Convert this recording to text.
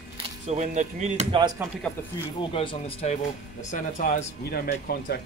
So when the community guys come pick up the food, it all goes on this table. They sanitize, we don't make contact.